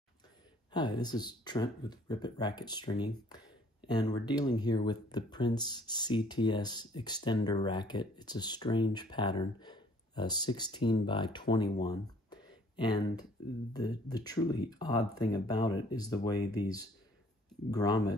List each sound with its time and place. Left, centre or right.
0.7 s speech: centre
11.8 s a sound: centre
13.7 s speech: centre